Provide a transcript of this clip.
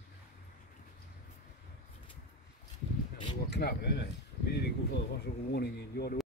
Dat is wel knap, hè? Nee. Ik weet niet hoeveel van zo'n woningen in het joar.